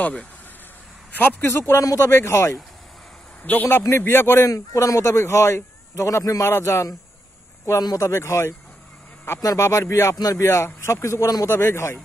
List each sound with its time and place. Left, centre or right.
1.4 s speech: left
3.4 s a man's voice: left
4.0 s speech: left